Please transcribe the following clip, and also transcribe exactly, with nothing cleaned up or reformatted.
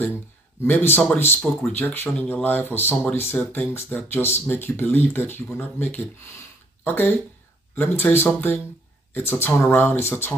Maybe somebody spoke rejection in your life, or somebody said things that just make you believe that you will not make it. Okay, let me tell you something. It's a turnaround. It's a turn.